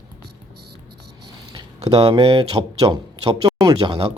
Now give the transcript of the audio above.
그 다음에 접점을 주지 않았.